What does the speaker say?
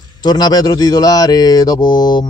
Torna Pedro titolare dopo